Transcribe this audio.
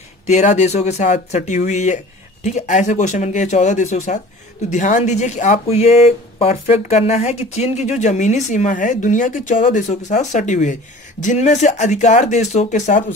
13 देशों के साथ सटी हुई है, ठीक है। ऐसे क्वेश्चन बन के 14 देशों के साथ। तो ध्यान दीजिए कि आपको ये परफेक्ट करना है कि चीन की जो जमीनी सीमा है दुनिया के 14 देशों के साथ सटी हुई है, जिनमें से अधिकार देशों के साथ।